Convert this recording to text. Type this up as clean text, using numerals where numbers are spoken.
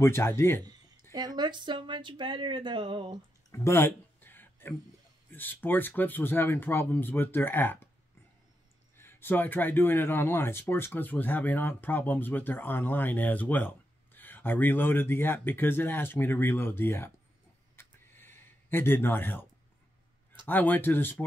Which I did. It looks so much better, though. But Sportsclix was having problems with their app. So I tried doing it online. Sportsclix was having problems with their online as well. I reloaded the app because it asked me to reload the app. It did not help. I went to the